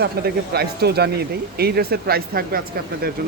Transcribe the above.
আপনাদেরকে প্রাইসটাও জানিয়ে দিই। এই ড্রেসের প্রাইস থাকবে আজকে আপনাদের জন্য।